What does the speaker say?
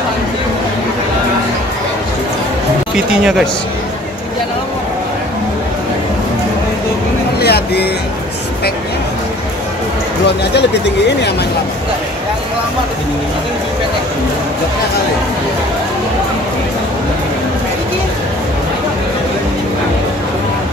PT-nya guys. Lihat di speknya, drone-nya aja lebih tinggi ini sama yang lama. Yang lama lebih tinggi, ini lebih pendek. Joknya kali.